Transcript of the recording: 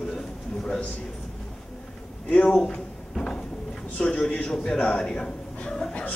No Brasil. Eu sou de origem operária.